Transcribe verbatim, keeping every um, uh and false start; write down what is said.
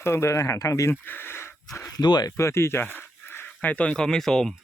ต้องเดินอาหารทางดิน ด้วยเพื่อที่จะ ให้ต้นเขาไม่โทรม